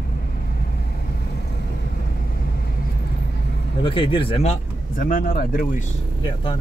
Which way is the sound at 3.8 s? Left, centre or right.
Left.